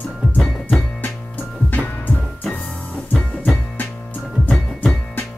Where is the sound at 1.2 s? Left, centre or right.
Left.